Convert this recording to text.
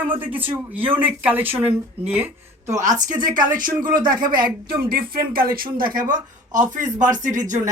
মধ্যে কিছু unique collection নিয়ে। তো আজকে যে কালেকশনগুলো দেখাবো একদম ডিফারেন্ট কালেকশন দেখাবো অফিস ভার্সিটির জন্য।